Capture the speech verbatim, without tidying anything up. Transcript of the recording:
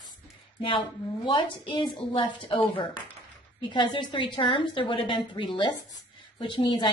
Now, what is left over? Because there's three terms, there would have been three lists, which means I